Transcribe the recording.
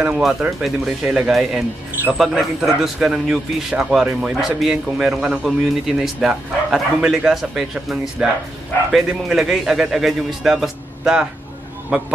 Ng water, pwede mo rin siya ilagay. And kapag nag-introduce ka ng new fish sa aquarium mo, ibig sabihin kung meron ka ng community na isda at bumili ka sa pet shop ng isda, pwede mong ilagay agad-agad yung isda basta.